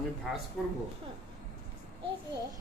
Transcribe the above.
আমি ভাঁজ করব। এই যে।